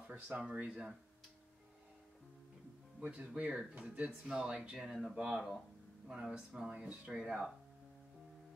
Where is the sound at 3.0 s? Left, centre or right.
Right; by 5.6 s centre.